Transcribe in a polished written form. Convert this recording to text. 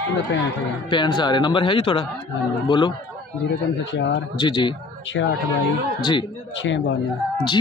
65,000 ہے۔ نمبر ہے جی تہاڈا؟ ہاں جی۔ بولو۔ 0304۔ جی جی۔ 6622۔ جی۔ 692۔ جی۔